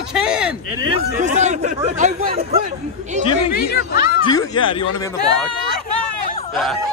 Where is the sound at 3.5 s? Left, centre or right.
Left.